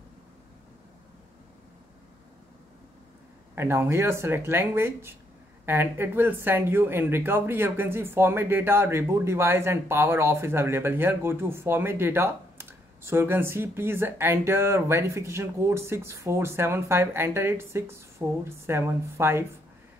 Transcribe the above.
And now here select language and it will send you in recovery. Here you can see format data, reboot device and power off is available. Here go to format data. So you can see please enter verification code 6475, enter it 6475.